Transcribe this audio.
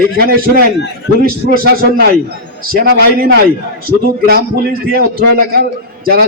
এখানে শুনেন, পুলিশ প্রশাসন নাই, সেনাবাহিনী নাই, শুধু গ্রাম পুলিশ দিয়ে অত্র এলাকার যারা।